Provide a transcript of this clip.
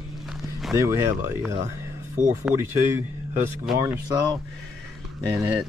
Then we have a 442 Husqvarna saw, and it